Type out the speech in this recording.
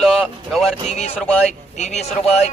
गवार 23 रुपये, 23 रुपये.